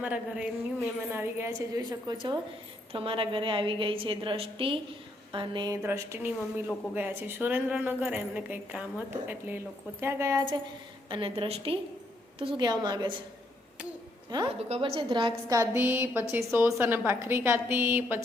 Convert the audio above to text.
અમારા ઘરે ન્યૂ મહેમાન આવી ગયા છે, જોઈ શકો છો. તો અમારા ઘરે આવી ગઈ છે દ્રષ્ટિ અને દ્રષ્ટિની મમ્મી લોકો ગયા છે સુરેન્દ્રનગર, એમને કંઈક કામ હતું એટલે એ લોકો ત્યાં ગયા છે. અને દ્રષ્ટિ, તું શું કહેવા માગે છે? હા, તું ખબર છે, દ્રાક્ષ ખાધી, પછી સોસ અને ભાખરી ખાધી, પછી.